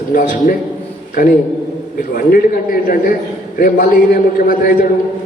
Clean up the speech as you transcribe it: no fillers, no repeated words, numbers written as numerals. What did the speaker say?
ఉండాల్సి ఉండే. కానీ మీకు అన్నిటికంటే ఏంటంటే రేపు మళ్ళీ ఈయనే ముఖ్యమంత్రి అవుతాడు.